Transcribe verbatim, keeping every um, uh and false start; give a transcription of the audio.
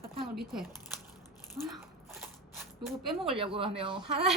사탕을 밑에 아, 요거 빼먹으려고 하면 하나.